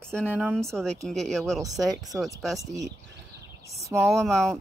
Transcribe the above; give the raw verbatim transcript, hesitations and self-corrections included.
In them, so they can get you a little sick, so it's best to eat small amounts.